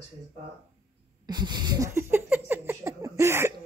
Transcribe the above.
But if you go back to that, I'm sure he'll.